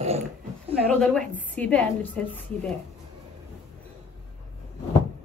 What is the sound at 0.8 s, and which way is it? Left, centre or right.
A woman's voice, centre.